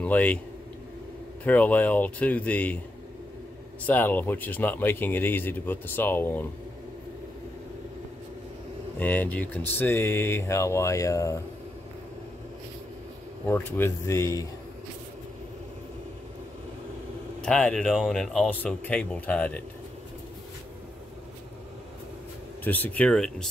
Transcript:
Lay parallel to the saddle, which is not making it easy to put the saw on. And you can see how I worked with the tied it on and also cable tied it to secure it and